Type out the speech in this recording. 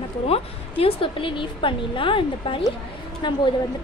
போகிறோம். News பேப்பர்லேயே leaf பண்ணிடலாம். இந்த மாதிரி நம்ம இதை வந்து.